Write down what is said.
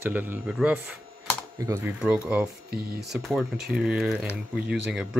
Still a little bit rough because we broke off the support material and we're using a